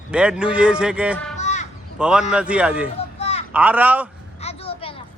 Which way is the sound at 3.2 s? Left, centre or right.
Centre.